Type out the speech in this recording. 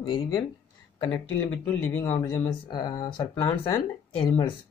Very well, connecting between living organisms, sorry, plants and animals.